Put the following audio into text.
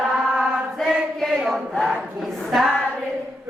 Radzek, on taki stary.